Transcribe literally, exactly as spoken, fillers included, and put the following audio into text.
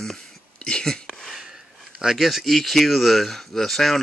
I guess E Q the, the sound.